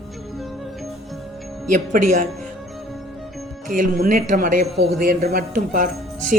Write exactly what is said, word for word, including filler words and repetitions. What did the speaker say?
எப்படி வாழ்க்கையில் முன்னேற்றம் அடையப் போகுது என்று மட்டும் பார்.